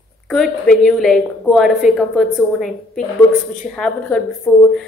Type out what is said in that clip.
Good when you like go out of your comfort zone and pick books which you haven't heard before.